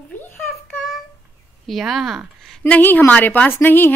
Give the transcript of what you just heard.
We have car. या नहीं, हमारे पास नहीं है।